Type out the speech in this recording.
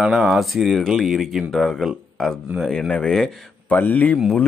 ஆசிரியர்கள் இருக்கின்றார்கள். எனவே பள்ளி முழு.